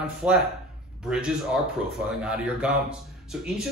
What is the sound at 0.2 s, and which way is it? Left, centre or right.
Speech, centre.